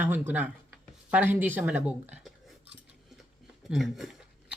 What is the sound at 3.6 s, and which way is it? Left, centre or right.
Speech, centre.